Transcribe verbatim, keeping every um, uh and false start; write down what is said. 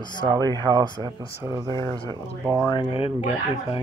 The Sallie House episode of theirs, it was boring. They didn't get anything.